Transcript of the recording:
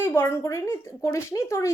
বরণ করিসনি, তোর।